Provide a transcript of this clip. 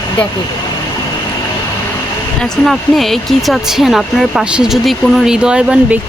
দেখে। এখন আপনি কি চাচ্ছেন? আপনার পাশে যদি কোনো হৃদয়বান ব্যক্তি